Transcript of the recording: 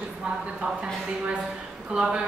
is one of the top 10 in the US. We collaborate.